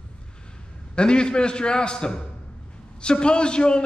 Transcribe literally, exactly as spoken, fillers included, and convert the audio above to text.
And the youth minister asked him, suppose you only